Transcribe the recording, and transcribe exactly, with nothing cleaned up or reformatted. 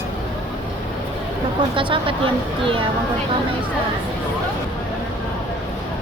บางคนก็ชอบกระเทียมเจียว บางคนก็ไม่ชอบ